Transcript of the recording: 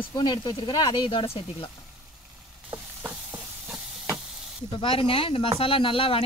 Spoon எடுத்து வச்சிருக்கிறேன், அதை இதோட சேர்த்திக்கலாம். இப்போ பாருங்க, இந்த மசாலா நல்லா